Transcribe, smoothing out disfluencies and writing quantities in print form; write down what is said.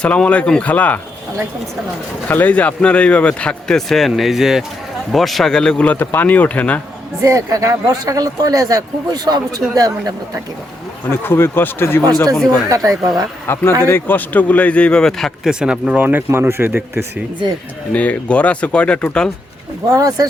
সালাম আলাইকুম খালা। ওয়ালাইকুম সালাম। খালা, এই যে আপনারা এইভাবে থাকতেছেন, এই যে বর্ষাকালে গুলোতে পানি ওঠে না? যে কাকা, বর্ষাকালে তলে যায়, খুবই সব সুবিধা মানে আমরা থাকি বাবা। মানে খুবই কষ্টে জীবনযাপন করেন। জীবন কাটাই বাবা। আপনাদের এই কষ্টগুলো এই যে এইভাবে থাকতেছেন, আপনারা অনেক মানুষই দেখতেছি। যে। মানে ঘর আছে কয়টা টোটাল? ঘর আছে।